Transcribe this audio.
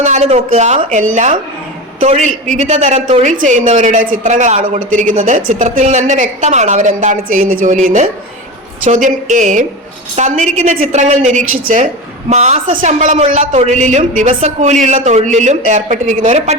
4 നോക്കുക. എല്ലാം തൊഴിൽ, വിവിധ തരം തൊഴിൽ ചെയ്യുന്നവരുടെ ചിത്രങ്ങളാണ് കൊടുത്തിരിക്കുന്നത്. ചിത്രത്തിൽ തന്നെ വ്യക്തമാണ് അവരെന്താണ് ചെയ്യുന്ന ജോലിയെന്ന്. ചോദ്യം എ, തന്നിരിക്കുന്ന ചിത്രങ്ങൾ നിരീക്ഷിച്ച് മാസശമ്പളമുള്ള തൊഴിലിലും ദിവസക്കൂലിയുള്ള തൊഴിലിലും ഏർപ്പെട്ടിരിക്കുന്നവരെ.